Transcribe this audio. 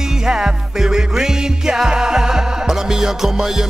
Have we green card. All of me a come and hear.